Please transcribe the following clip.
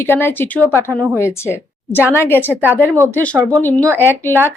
ঠিকানায় চিঠিও পাঠানো হয়েছে। জানা গেছে, তাদের মধ্যে সর্বনিম্ন ১ লাখ।